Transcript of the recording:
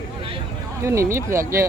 อยู่นี่มีเผือกเยอะ